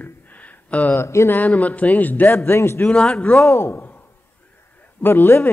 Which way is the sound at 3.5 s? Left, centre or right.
Left.